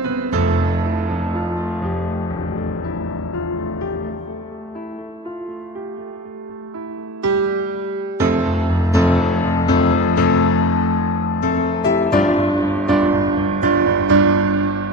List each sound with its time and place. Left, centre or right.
0.0 s music: right
0.8 s music: centre
2.7 s music: left
7.2 s music: right
7.8 s music: centre
9.1 s music: centre
10.0 s music: left
11.9 s music: centre
12.2 s music: centre; by 13.8 s right
13.8 s music: right